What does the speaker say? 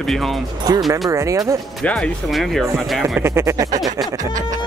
To be home. Do you remember any of it? Yeah, I used to land here with my family.